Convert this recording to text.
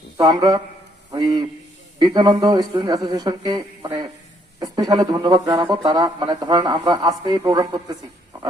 তো আমরা ওই বিদ্যানন্দ স্টুডেন্ট অ্যাসোসিয়েশনকে মানে স্পেশালি ধন্যবাদ জানাবো। তারা মানে ধরেন আমরা আজকে এই প্রোগ্রাম করতেছি,